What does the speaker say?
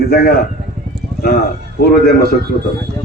నిజంగా నా పూర్వజన్మ సుకృతం.